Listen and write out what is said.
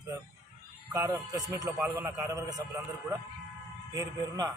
Press మీట్లో పాల్గొన్న కార్యవర్గ సభ్యులందరూ కూడా పేరు పేరున.